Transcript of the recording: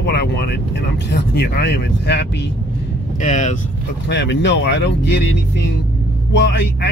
What I wanted, and I'm telling you, I am as happy as a clam. And no, I don't get anything. Well, I